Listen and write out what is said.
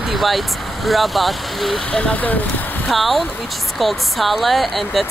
Divides Rabat with another town which is called Salé, and that's